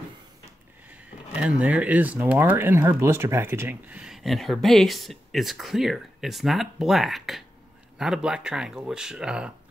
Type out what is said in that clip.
And there is Noir in her blister packaging. And her base is clear. It's not black. Not a black triangle, which